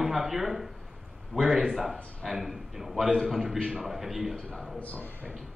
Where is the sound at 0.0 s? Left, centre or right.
Centre.